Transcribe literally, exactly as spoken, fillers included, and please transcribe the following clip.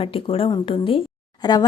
బట్టి కూడా ఉంటుంది. రవ్వ.